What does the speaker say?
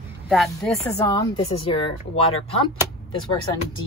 That this is on, this is your water pump. This works on